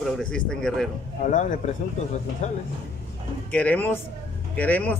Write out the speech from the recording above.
Progresista en Guerrero. Hablaban de presuntos responsables. Queremos.